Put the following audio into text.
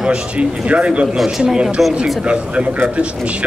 I wiarygodności łączących nas z demokratycznym światem.